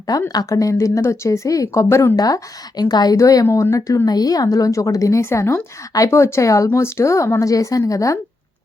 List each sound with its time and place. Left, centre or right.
0.3 s speech: left
2.1 s a woman's voice: left
3.5 s speech: left